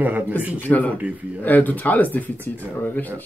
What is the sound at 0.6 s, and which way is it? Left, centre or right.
Speech, left.